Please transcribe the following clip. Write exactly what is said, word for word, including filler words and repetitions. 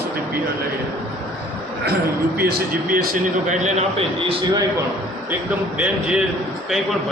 સુધી પી- એટલે યુપીએસસી, જીપીએસસીની તો ગાઈડલાઈન આપે જ, એ સિવાય પણ એકદમ બેન જે કંઈ પણ.